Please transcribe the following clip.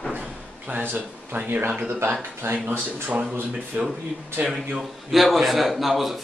Players are playing it around at the back, playing nice little triangles in midfield. Were you tearing your Yeah, it was. Yeah, no, it was at